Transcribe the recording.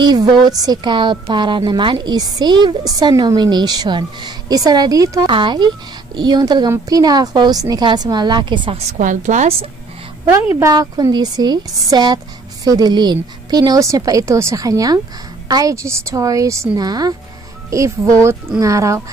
I-vote si Kyle para naman i-save sa nomination. Isa na dito ay yung talagang pinaka-close ni Kyle sa mga Lucky Sack Squad Plus. Walang iba kundi si Seth Fedelin. Pinost niya pa ito sa kanyang IG stories na i-vote nga raw.